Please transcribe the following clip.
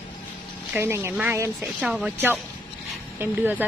Cây này ngày mai em sẽ cho vào chậu. Em đưa ra.